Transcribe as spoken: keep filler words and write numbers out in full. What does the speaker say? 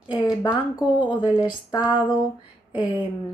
eh, banco o del Estado, eh,